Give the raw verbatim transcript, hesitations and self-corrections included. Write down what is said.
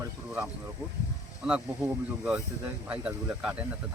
পূর্ব রামচন্দ্রপুর। ওনার বহু অভিযোগ দেওয়া হয়েছে যে ভাই গাছগুলো কাটেন, এতে।